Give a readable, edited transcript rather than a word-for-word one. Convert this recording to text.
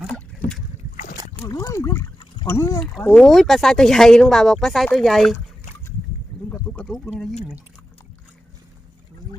โอ้ย อ๋อนี่ไง โอ้ยปลาทรายตัวใหญ่ลุงบ่าวบอกปลาทรายตัวใหญ่ ลุงกระตุกกระตุกนี่ได้ยินไหม